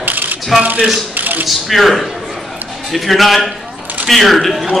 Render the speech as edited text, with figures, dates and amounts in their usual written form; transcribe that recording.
Toughness and spirit. If you're not feared, you will